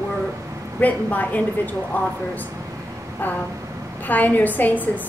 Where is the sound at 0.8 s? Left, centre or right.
Left.